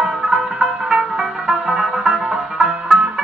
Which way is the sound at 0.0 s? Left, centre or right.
Right.